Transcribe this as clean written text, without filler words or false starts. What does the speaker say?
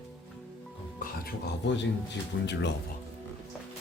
가족 아버지인지 뭔지 일로 와봐.